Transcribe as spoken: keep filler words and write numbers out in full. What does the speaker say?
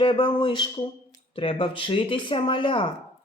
Треба мишку, треба вчитися, маля.